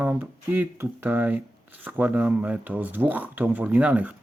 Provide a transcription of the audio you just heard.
I tutaj składamy to z dwóch tomów oryginalnych.